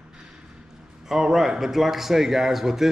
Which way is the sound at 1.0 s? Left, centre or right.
Centre.